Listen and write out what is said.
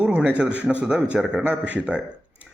होण्याच्या दृष्टीनं सुद्धा विचार करणं अपेक्षित आहे.